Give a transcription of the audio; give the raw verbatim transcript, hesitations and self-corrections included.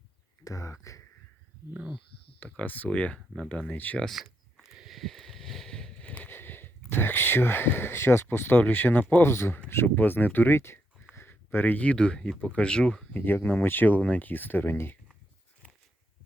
Так, ну, така соя на даний час. Так що зараз поставлю ще на паузу, щоб вас не дурить. Переїду і покажу, як намочило на тій стороні.